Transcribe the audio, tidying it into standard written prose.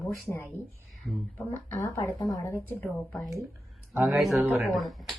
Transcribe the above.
അബോർഷനായി. അപ്പം ആ പഠിത്തം അവിടെ വെച്ച് ഡ്രോപ്പായി. ആ ഗൈസ്, അത് പറയട്ടെ.